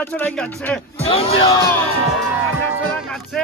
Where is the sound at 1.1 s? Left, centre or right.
Centre.